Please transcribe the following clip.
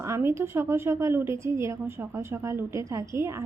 আমি তো সকাল সকাল উঠেছি, যেরকম সকাল সকাল উঠে থাকি। আর